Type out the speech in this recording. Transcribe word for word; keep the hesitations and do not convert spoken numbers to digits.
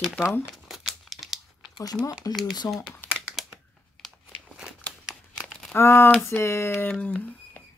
Sais pas. Franchement, je sens. Ah, c'est.